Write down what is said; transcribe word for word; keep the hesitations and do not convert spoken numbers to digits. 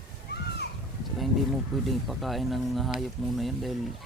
Saka hindi mo pwedeng ipakain ng mga hayop muna yan dahil.